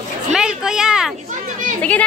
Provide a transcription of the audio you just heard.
Smile, kuya. Sige na.